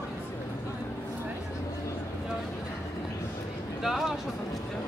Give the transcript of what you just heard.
Да, а що там таке?